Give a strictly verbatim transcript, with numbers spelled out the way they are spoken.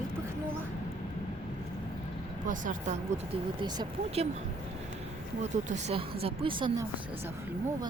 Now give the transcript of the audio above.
Випихнула. По сортах буду дивитися потім. Бо тут усе записано, все зафільмовано.